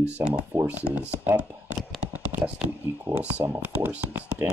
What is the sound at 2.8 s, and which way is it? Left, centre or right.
Speech, right.